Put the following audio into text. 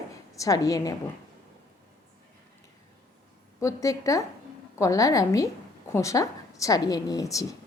ছাড়িয়ে নেব। প্রত্যেকটা কলার আমি খোসা ছাড়িয়ে নিয়েছি।